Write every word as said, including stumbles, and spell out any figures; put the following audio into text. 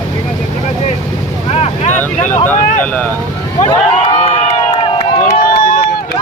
দারুণ খেলা, দারুণ খেলা। গোল করে দিল কিন্তু।